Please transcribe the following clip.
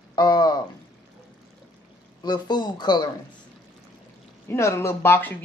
Little food colorings. You know the little box you